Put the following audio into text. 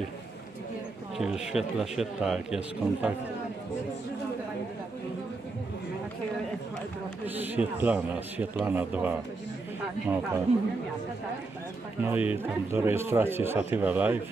Czy wyświetla się? Tak, jest kontakt. Swietlana, Swietlana 2. No tak. No i tam do rejestracji Sativa Live.